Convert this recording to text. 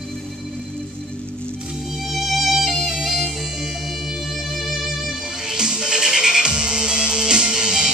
(no speech)